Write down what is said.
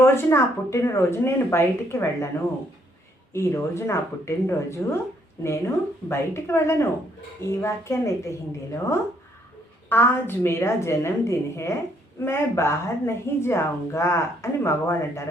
రోజు నా పుట్టినరోజు, నేను బయటికి వెళ్ళను. ఈరోజు నా పుట్టినరోజు, నేను బయటికి వెళ్ళను. ఈ వాక్యాన్ని అయితే హిందీలో "आज मेरा जन्मदिन है, मैं बाहर नहीं जाऊंगा" అని మగవాళ్ళు అంటారు.